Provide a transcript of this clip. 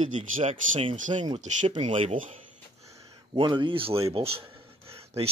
Did the exact same thing with the shipping label. One of these labels, they